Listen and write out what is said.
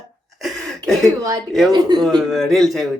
કેવી વાત? એવું રીલ્સ આવ્યું.